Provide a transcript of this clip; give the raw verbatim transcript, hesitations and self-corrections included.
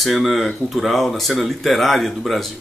Cena cultural, na cena literária do Brasil.